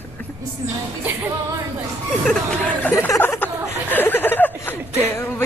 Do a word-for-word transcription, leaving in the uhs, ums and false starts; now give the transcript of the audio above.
It's like a storm, like a storm. Okay.